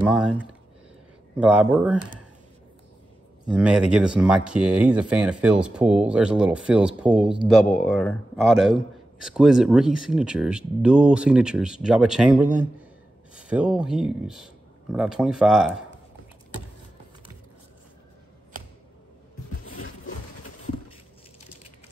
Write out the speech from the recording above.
Mine. Gleyber. I may have to give this one to my kid. He's a fan of Phil's Pools. There's a little Phil's Pools double or auto. Exquisite rookie signatures, dual signatures. Joba Chamberlain, Phil Hughes. Number 25.